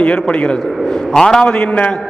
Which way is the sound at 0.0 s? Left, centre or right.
Left.